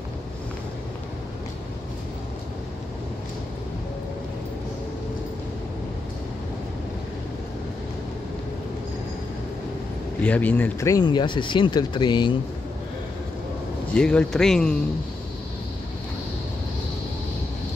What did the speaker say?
Ya viene el tren, ya se siente el tren. Llega el tren.